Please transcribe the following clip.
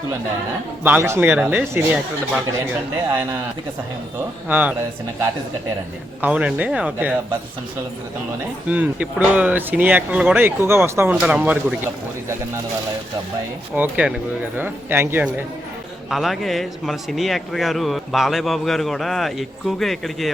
అండి ఆయన. బాలకృష్ణ గారు అండి, సినీ యాక్టర్ ఇక్కడ బాలకృష్ణ గారు. ఏంటంటే ఆయన ఆర్థిక సహాయంతో ఇక్కడ చిన్న కాటేజ్ కట్టారండి. అవునండి, ఓకే. గత 10 సంవత్సరాల క్రితంలోనే. ఇప్పుడు సినీ యాక్టర్లు కూడా ఎక్కువగా వస్తూ ఉంటారు అమ్మవారి గుడికి. పూరి జగన్నాథ్ వాళ్ళ యొక్క అబ్బాయి. ఓకే అండి గురుగారు, thank you అండి. అలాగే మన సినీ యాక్టర్ గారు బాలయ్య బాబు గారు కూడా ఎక్కువగా ఇక్కడికి.